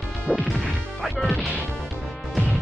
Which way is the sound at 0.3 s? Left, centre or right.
Right.